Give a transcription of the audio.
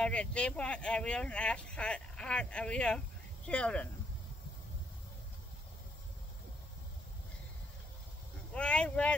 The different areas heart of your children. Why red?